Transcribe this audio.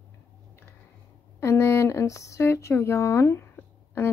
And then insert your yarn and then